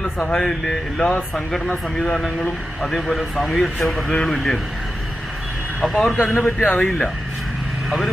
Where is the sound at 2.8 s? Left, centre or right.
Centre.